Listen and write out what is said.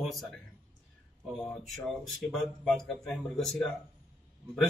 बहुत सारे हैं। अच्छा, उसके बाद बात करते हैं मृगशिरा।